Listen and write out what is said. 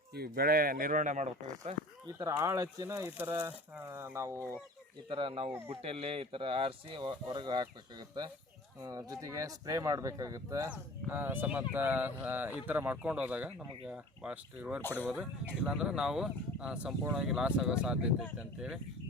ಈ ಬೆಳೆ ನಿರ್ವಹಣೆ ಮಾಡ್ಬೇಕಾಗುತ್ತೆ. ಈ ಥರ ಆಳು ಹಚ್ಚಿನ ಈ ಥರ ನಾವು ಬುಟ್ಟಿಯಲ್ಲಿ ಈ ಥರ ಆರಿಸಿ ಹೊರಗೆ ಹಾಕ್ಬೇಕಾಗುತ್ತೆ. ಜೊತೆಗೆ ಸ್ಪ್ರೇ ಮಾಡಬೇಕಾಗುತ್ತೆ. ಸಮೇತ ಈ ಥರ ಮಾಡ್ಕೊಂಡು ಹೋದಾಗ ನಮಗೆ ಭಾಳಷ್ಟು ಇಳುವರಿ ಪಡಿಬೋದು. ಇಲ್ಲಾಂದ್ರೆ ನಾವು ಸಂಪೂರ್ಣವಾಗಿ ಲಾಸ್ ಆಗೋ ಸಾಧ್ಯತೆ ಐತೆ ಅಂತೇಳಿ.